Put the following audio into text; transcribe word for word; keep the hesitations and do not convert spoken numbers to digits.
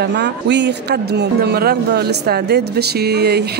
ويقدموا عندهم الرغبة والاستعداد باش.